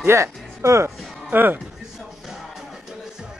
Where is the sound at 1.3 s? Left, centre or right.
Right.